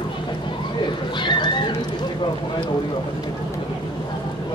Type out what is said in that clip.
で、してからこの間俺が初めて。